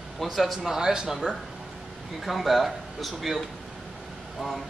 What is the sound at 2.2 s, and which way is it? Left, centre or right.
A man's voice, centre.